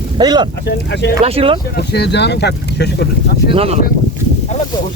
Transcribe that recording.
এই loan. Plastic loan. বসে যান। শেষ করুন। না না।